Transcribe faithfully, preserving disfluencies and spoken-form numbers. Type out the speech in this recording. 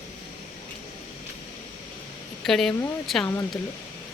ఇక్కడేమో చామంతులు.